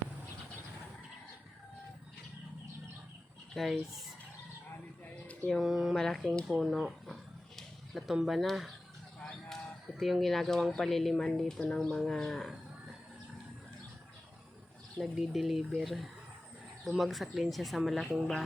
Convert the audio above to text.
Guys, yung malaking puno natumba na. Ito yung ginagawang paliliman dito ng mga nagdi-deliver. Bumagsak din siya sa malaking bahay.